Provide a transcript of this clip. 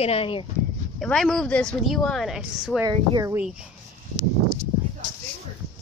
Get on here. If I move this with you on, I swear you're weak.